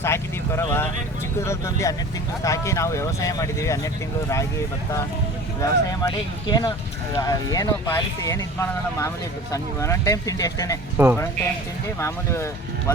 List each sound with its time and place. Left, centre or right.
0.0 s speech: centre
5.5 s speech: centre
10.9 s speech: centre
11.9 s speech: centre